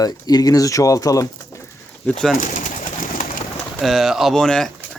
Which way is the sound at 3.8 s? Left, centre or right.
Centre.